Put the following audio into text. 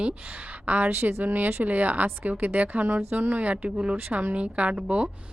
আর সেজন্যই আসলে আজকে ওকে দেখানোর জন্য আটিগুলোর সামনেই কাটবো।